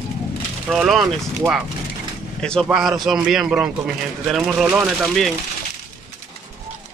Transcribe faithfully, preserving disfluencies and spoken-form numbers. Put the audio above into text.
Rolones, wow. Esos pájaros son bien broncos, mi gente. Tenemos rolones también.